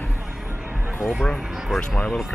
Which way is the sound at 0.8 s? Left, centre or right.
Centre.